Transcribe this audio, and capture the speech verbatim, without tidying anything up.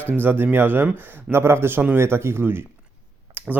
Tym zadymiarzem. Naprawdę szanuję takich ludzi.